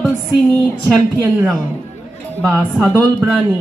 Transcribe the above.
Bilsini champion-rang ba Sadolbrani.